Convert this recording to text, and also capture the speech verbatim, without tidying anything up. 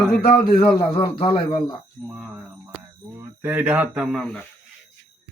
জুতাও দি চললা চল চালাই পারলা। মা মা গো, তে এটা হারতাম না আমরা।